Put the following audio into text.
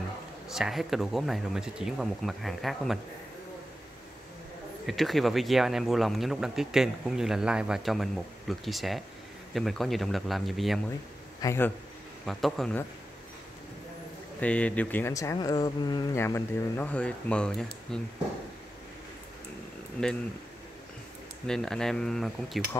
xả hết cái đồ gốm này rồi mình sẽ chuyển qua một mặt hàng khác của mình. Thì trước khi vào video, anh em vui lòng nhấn nút đăng ký kênh cũng như là like và cho mình một lượt chia sẻ để mình có nhiều động lực làm nhiều video mới hay hơn và tốt hơn nữa. Thì điều kiện ánh sáng ở nhà mình thì nó hơi mờ nha, nên anh em cũng chịu khó.